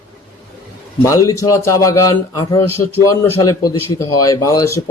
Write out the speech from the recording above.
মালনীছড়া চা বাগান 1854 সালে প্রতিষ্ঠিত হয়। বাংলাদেশের।